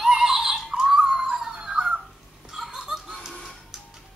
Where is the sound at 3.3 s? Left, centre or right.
Centre.